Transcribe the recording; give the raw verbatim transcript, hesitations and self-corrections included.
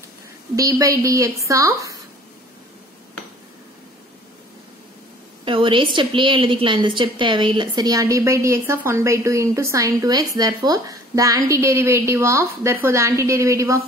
D by dx of, ஒரே ஸ்டெப்லயே எழுதிக்கலாம், இந்த step தேவையில்லை, சரியா? D by dx of one by two into sin two x. Therefore the antiderivative of therefore the antiderivative of.